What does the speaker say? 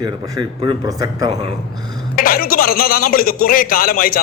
പക്ഷേ ഇപ്പോഴും പ്രസക്തമാണ്. അരുൺകുമാർ, എന്നാ നമ്മൾ ഇത് കുറെ കാലമായി.